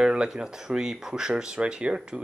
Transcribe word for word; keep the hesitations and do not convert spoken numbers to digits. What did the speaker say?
There are like you know three pushers right here, two.